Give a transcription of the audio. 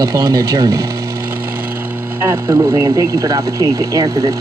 Upon their journey. Absolutely, and thank you for the opportunity to answer this.